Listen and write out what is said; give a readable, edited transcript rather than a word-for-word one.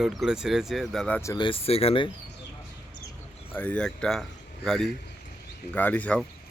Load করে ছেড়েছে, দাদা চলে এসছে এখানে। আর এই একটা গাড়ি, গাড়ি সব